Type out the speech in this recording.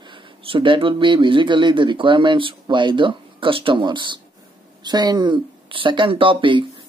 So that will be basically the requirements by the customers. So in second topic,